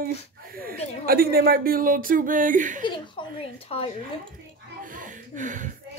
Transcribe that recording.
I think they might be a little too big. I'm getting hungry and tired.